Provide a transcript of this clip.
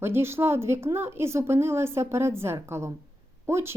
Одійшла від вікна і зупинилася перед дзеркалом. Очі